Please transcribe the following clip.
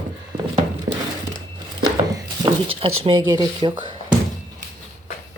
Bunu hiç açmaya gerek yok.